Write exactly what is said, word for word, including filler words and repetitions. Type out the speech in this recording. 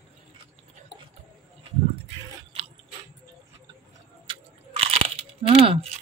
Hmm.